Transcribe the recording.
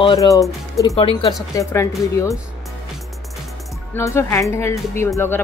और रिकॉर्डिंग कर सकते हैं front videos and also hand held भी, मतलब अगर।